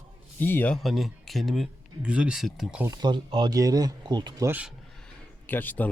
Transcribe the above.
İyi ya, hani kendimi güzel hissettim. Koltuklar AGR koltuklar. Gerçekten.